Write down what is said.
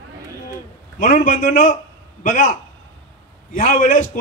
म्हणून बंधूंनो बघा, ह्या वेळेस.